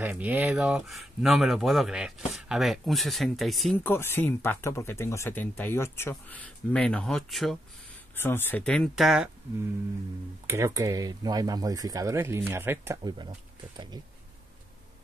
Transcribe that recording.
De miedo, no me lo puedo creer. A ver, un 65 sin impacto, porque tengo 78 menos 8, son 70. Creo que no hay más modificadores, línea recta. Uy, perdón, que está aquí.